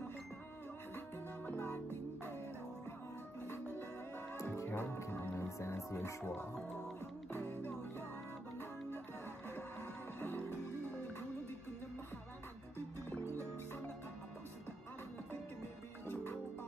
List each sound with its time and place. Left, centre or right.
0.9 s music: left
4.4 s music: left
4.6 s music: left
5.9 s speech: left
7.3 s music: left
9.6 s music: left
13.1 s music: left